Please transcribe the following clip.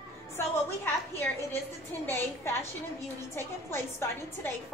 So what we have here, it is the 10-day fashion and beauty taking place starting today,